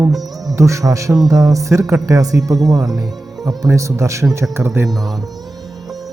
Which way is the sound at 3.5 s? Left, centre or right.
Right.